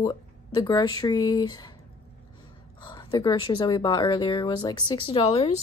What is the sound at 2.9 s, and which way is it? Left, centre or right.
A woman's voice, centre.